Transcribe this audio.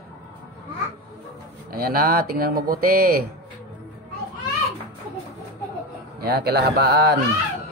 Ayan na, tingnan mabuti. Yan, kailangan habaan.